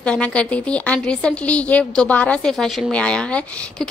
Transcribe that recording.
पहना करती थी एंड रिसेंटली ये दोबारा से फैशन में आया है क्योंकि।